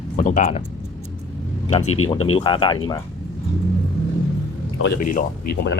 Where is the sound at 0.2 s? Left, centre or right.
Left.